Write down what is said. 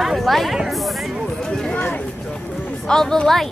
Lights. All the lights.